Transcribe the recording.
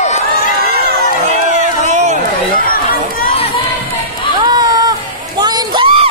Main.